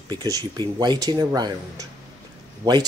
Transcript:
Because you've been waiting around.